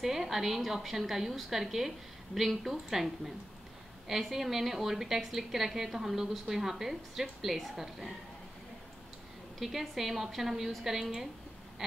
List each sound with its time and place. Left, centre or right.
0.0 s a woman's voice: centre
9.6 s a woman's voice: centre